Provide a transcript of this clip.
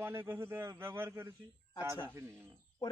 অনেক ওষুধ ব্যবহার করেছি, কাজ আসেনি আমার।